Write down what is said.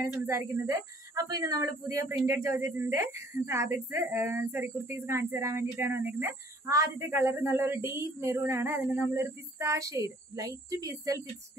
സംസാരിക്കുന്നത്. അപ്പോൾ ഇന്ന് നമ്മൾ പുതിയ പ്രിന്റഡ് ജോർജറ്റിന്റെ ഫാബ്രിക്സ്, സോറി, കുർത്തീസ് കാണിച്ചു തരാൻ വേണ്ടിയിട്ടാണ് വന്നിരിക്കുന്നത്. ആദ്യത്തെ കളർ നല്ലൊരു ഡീപ്പ് മെറൂൺ ആണ്. അതിന് നമ്മളൊരു പിസ്ത shade, light pastel.